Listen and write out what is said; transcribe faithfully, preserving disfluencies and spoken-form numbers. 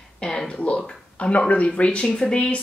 And look, I'm not really reaching for these.